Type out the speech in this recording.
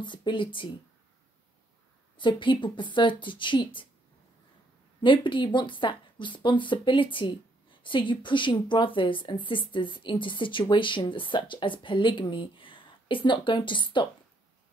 Responsibility. So people prefer to cheat. Nobody wants that responsibility. So you pushing brothers and sisters into situations such as polygamy, it's not going to stop.